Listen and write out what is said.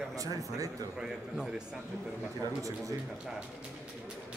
C'hai il faretto? No. Metti la luce così?